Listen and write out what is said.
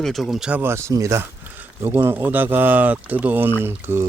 조금 잡아왔습니다. 요거는 오다가 뜯어온 그